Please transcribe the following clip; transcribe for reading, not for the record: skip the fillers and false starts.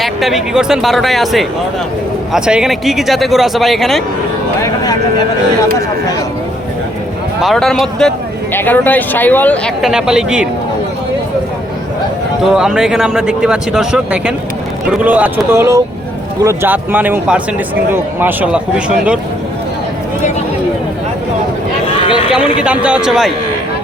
একটা বিক্রি করছেন, 12টায় আছে। আচ্ছা, এখানে কি কি জাতের গরু আছে ভাই? এখানে 12টার মধ্যে 11টায় সাইওয়াল, একটা নেপালি গির। তো আমরা এখানে দেখতে পাচ্ছি দর্শক, দেখেন গরুগুলো ছোট হলেও এগুলো জাত মান এবং পার্সেন্টেজ কিন্তু মাশাআল্লাহ খুবই সুন্দর। এগুলো কেমন কি দাম চাওয়া হচ্ছে ভাই?